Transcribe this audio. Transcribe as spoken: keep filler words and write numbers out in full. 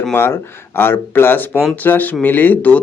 মার আর প্লাস পঞ্চাশ মিলি দুধ।